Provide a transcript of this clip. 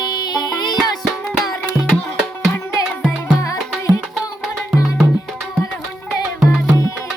ও সুন্দরী, হন্ডে যাইবা তুই কোমর নারী, তোর হন্ডে বাড়ি।